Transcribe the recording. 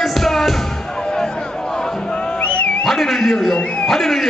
Stand. I didn't hear you. I didn't hear.